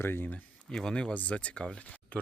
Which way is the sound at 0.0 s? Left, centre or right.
Left.